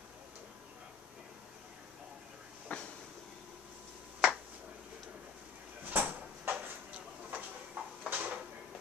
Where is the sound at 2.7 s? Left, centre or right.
Left.